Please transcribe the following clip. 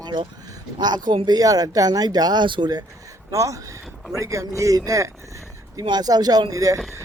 တော့ငါအခွန်ပေးရတာတန်လိုက်တာဆိုတဲ့နော်အမေရိကန်မြေနဲ့ဒီမှာစောက်ရှောက်နေတဲ့။